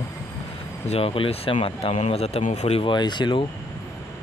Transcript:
যোৱাকালি ছেম 8টামান বজাতে মই ফুৰিব আহিছিলোঁ।